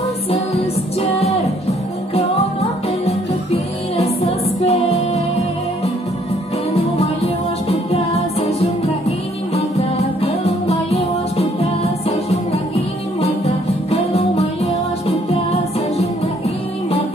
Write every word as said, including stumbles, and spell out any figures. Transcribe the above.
Să îți cer încă o noapte lângă tine să sper că numai eu aș putea să ajung la inima ta, că numai eu aș putea să ajung la inima ta, că numai eu aș putea să ajung la inima.